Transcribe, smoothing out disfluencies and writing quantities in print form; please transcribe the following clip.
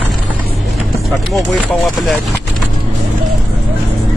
Окно выпало, блядь.